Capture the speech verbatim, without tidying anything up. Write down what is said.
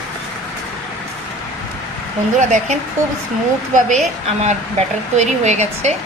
বন্ধুরা দেখেন, খুব স্মুথভাবে আমার ব্যাটার তৈরি হয়ে গেছে।